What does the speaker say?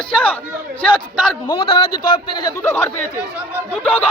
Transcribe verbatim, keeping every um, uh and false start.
সে সে হচ্ছে তার মমতা ব্যানার্জির তরফ থেকে সে দুটো ঘর পেয়েছে, দুটো ঘর।